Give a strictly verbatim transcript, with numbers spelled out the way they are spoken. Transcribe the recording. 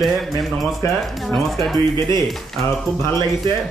Ma'am নমস্কাৰ, নমস্কাৰ দুয়োকে দেই। খুব ভাল লাগিছে।